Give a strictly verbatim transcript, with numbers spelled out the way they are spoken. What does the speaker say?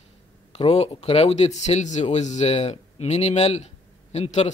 Crowded cells with minimal.